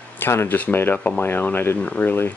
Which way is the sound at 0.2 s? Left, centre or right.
Left.